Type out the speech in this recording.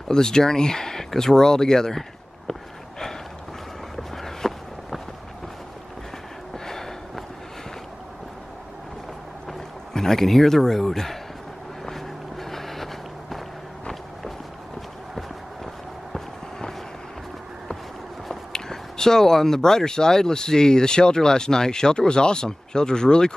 Of this journey, because we're all together. And I can hear the road. So on the brighter side, let's see, the shelter last night. Shelter was awesome. Shelter was really cool.